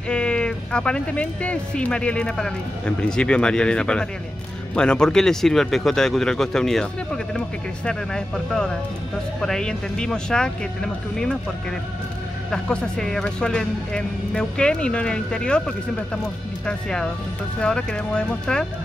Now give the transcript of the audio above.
Aparentemente sí, María Elena Parolini. En principio María Elena Parolini. Bueno, ¿por qué le sirve al PJ de Cutral Có esta unidad? Porque tenemos que crecer de una vez por todas. Entonces por ahí entendimos ya que tenemos que unirnos porque las cosas se resuelven en Neuquén y no en el interior porque siempre estamos distanciados. Entonces ahora queremos demostrar